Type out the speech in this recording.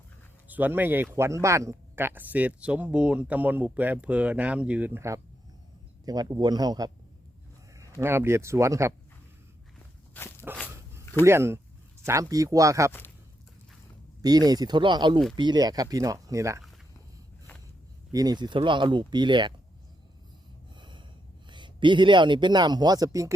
สวนแม่ใหญ่ขวัญบ้านเกษตรสมบูรณ์ตำบลบุเปือยอำเภอน้ำยืนครับ จังหวัดอุบลเฮาครับ มาอัปเดตสวนครับ ทุเรียน3 ปีกว่าครับ ปีนี้สิทดลองเอาลูกปีแรกครับพี่น้องนี่ละ ปีนี้สิทดลองเอาลูกปีแรก ปีที่แล้วนี่เป็นน้ำหัวสปริงเก